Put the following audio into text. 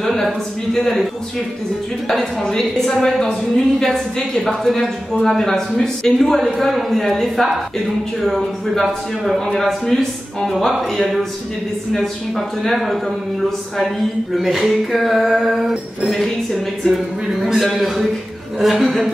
Donne la possibilité d'aller poursuivre tes études à l'étranger. Et ça doit être dans une université qui est partenaire du programme Erasmus. Et nous, à l'école, on est à l'EFAP. Et donc, on pouvait partir en Erasmus, en Europe. Et il y avait aussi des destinations partenaires comme l'Australie, le Mexique. Le Mexique, c'est le Mexique. Oui, le Mexique. Ou l'Amérique.